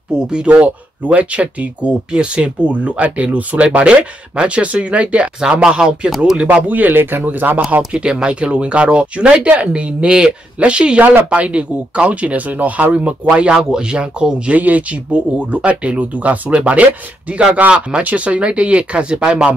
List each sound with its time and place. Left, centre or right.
0.1 s speech: right
0.5 s speech: right
5.4 s speech: centre
6.4 s a man's voice: right
7.9 s speech: right
12.9 s speech: right
13.5 s speech: centre
14.5 s speech: right